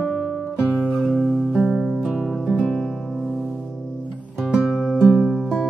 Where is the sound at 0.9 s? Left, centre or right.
Centre.